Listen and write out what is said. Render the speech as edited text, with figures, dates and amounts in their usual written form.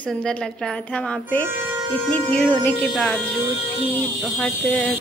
सुंदर लग रहा था वहाँ पे। इतनी भीड़ होने के बावजूद भी बहुत।